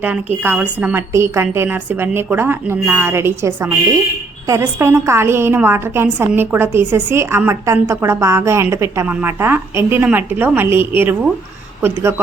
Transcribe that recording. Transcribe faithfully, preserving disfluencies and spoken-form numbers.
దానికి కావలసిన మట్టి, కంటైనర్స్ ఇవన్నీ కూడా నిన్న రెడీ చేసామండి. టెర్రస్ పైన ఖాళీ అయిన వాటర్ క్యాన్స్ అన్నీ కూడా తీసేసి ఆ మట్టి అంతా కూడా బాగా ఎండపెట్టామన్నమాట. ఎండిన మట్టిలో మళ్ళీ ఎరువు, కొద్దిగా.